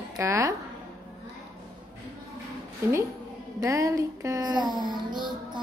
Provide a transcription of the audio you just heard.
Ini dalika. Zalika.